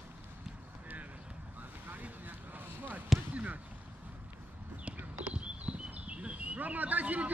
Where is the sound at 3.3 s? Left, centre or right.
Right.